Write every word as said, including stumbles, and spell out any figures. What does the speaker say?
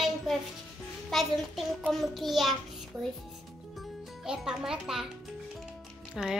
Minecraft, mas eu não tenho como criar as coisas. É pra matar. Ah, é?